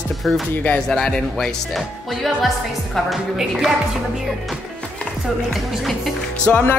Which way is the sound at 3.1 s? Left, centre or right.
Centre.